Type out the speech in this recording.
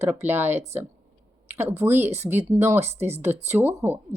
трапляється. Ви відноситесь до цього.